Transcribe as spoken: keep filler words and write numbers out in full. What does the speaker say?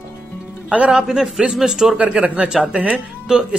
अगर आप इन्हें फ्रिज में स्टोर करके रखना चाहते हैं तो।